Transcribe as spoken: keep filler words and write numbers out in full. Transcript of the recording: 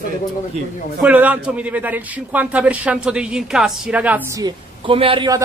Quello tanto mi deve dare il cinquanta per cento degli incassi, ragazzi. Come è arrivata.